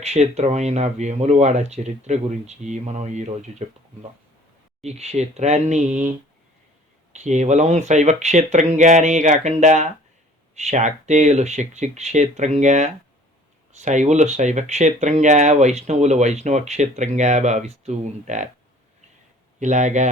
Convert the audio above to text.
క్షేత్రమైన వేములవాడ చరిత్ర గురించి మనం ఈరోజు చెప్పుకుందాం. ఈ క్షేత్రాన్ని కేవలం శైవక్షేత్రంగానే కాకుండా శాక్తేయులు శక్తి క్షేత్రంగా, శైవులు శైవక్షేత్రంగా, వైష్ణవులు వైష్ణవ క్షేత్రంగా భావిస్తూ ఉంటారు. ఇలాగా.